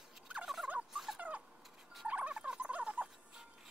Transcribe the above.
(no speech)